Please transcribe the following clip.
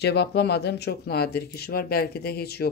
Cevaplamadığım çok nadir kişi var. Belki de hiç yok.